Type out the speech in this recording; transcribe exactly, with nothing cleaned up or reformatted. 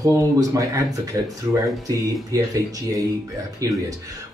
Paul was my advocate throughout the P F H E A uh, period.